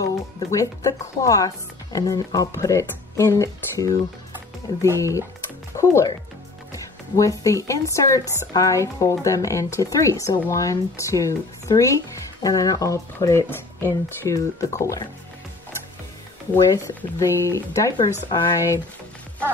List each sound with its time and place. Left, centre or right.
0.0 s speech: left
6.7 s speech: left
13.5 s speech: left
16.5 s speech: left